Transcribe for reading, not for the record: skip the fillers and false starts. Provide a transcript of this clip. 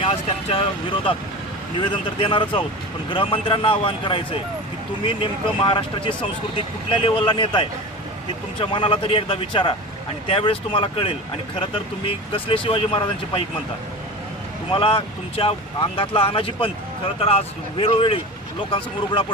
आज त्यांच्या विरोधात निवेदन तर देणारच आहोत, पण गृहमंत्र्यांना आवाहन करायचं आहे की तुम्ही नेमकं महाराष्ट्राची संस्कृती कुठल्या लेवलला नेताय ते तुमच्या मनाला तरी एकदा विचारा आणि त्यावेळेस तुम्हाला कळेल. आणि खरं तर तुम्ही कसले शिवाजी महाराजांचे पाईक म्हणता? तुम्हाला तुमच्या अंगातला अनाजी पंत खरं तर आज वेळोवेळी लोकांसमोर उघडा.